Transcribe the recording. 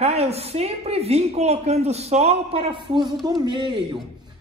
Eu sempre vim colocando só o parafuso do meio.